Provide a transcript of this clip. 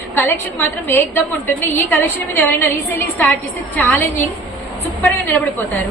Collection మాత్రం ఏకదమ్ ఉంటుంది. ఈ కలెక్షన్ మీద ఎవరైనా రీసెల్లింగ్ స్టార్ట్ చేస్తే ఛాలెంజింగ్, సూపర్ గా నిలబడిపోతారు.